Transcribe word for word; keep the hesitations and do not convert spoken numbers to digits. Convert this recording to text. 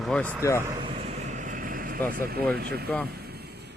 В гостях Стаса Ковальчука.